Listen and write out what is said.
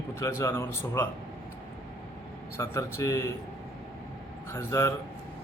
पुतळ्याचा अनावरण सोहळा सातारचे खासदार.